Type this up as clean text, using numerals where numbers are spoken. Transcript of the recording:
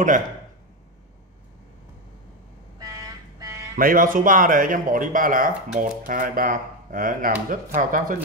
Này. Máy báo số 3 này, anh em bỏ đi 3 lá, 1 2 3. Đấy, làm rất thao tác rất.